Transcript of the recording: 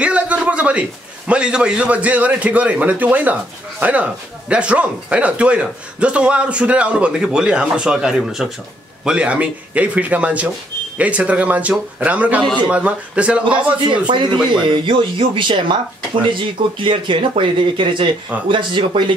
Realise गर्नुपर्छ भोलि। मैले हिजो जे गरेँ ठिक गरेँ भने त्यो होइन, होइन, that's wrong, होइन, त्यो होइन। जस्तो उहाँहरू सुध्रेर आउनु भनेदेखि भोलि हाम्रो सहकार्य हुनसक्छ। भोलि हामी यही फिल्डका मान्छे हौँ, यही क्षेत्रका मान्छे हौँ, राम्रो काम गर्छ समाजमा। त्यसैले अब पहिलेदेखि यो विषयमा पुण्यजीको क्लियर थियो होइन, पहिलेदेखि के अरे चाहिँ उदासीजीको पहिले।